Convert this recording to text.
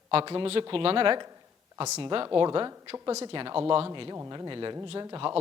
Aklımızı kullanarak aslında orada çok basit yani Allah'ın eli onların ellerinin üzerinde.